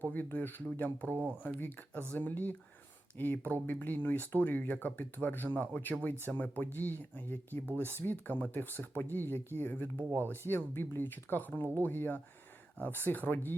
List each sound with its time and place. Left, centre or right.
0.0 s speech: left
1.1 s speech: right
1.5 s speech: left